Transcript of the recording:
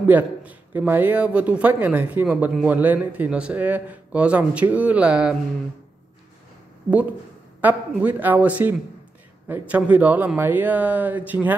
Biệt cái máy Vertu Fake này này, khi mà bật nguồn lên ấy, thì nó sẽ có dòng chữ là boot up with our SIM. Đấy, trong khi đó là máy chính hãng.